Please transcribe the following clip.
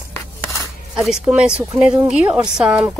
अब इसको मैं सूखने दूंगी और शाम को।